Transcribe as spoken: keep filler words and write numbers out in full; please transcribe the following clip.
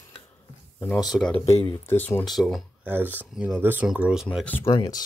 And also got a baby with this one, so as you know, this one grows, my experience.